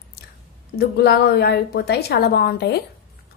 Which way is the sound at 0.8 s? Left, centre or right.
Left.